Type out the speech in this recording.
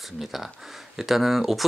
습니다. 일단은 off.